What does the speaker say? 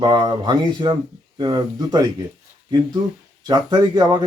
ভাঙিয়েছিলাম 2 তারিখে, কিন্তু 4 তারিখে আমাকে।